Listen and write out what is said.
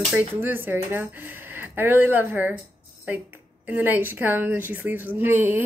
Afraid to lose her, you know? I really love her. Like, in the night she comes and she sleeps with me.